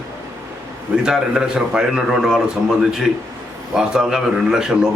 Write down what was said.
మిగతా 2 లక్షల పైన ఉన్నటువంటి వాళ్ళకు సంబంధించి వాస్తవంగా మీరు 2 లక్షల లోపు.